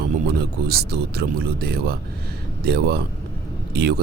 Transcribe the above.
నామమునకు స్తోత్రములు దేవా. దేవా, ఈ యొక్క